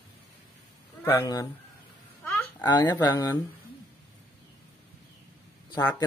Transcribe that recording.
Bangun. Angnya bangun. Sakit.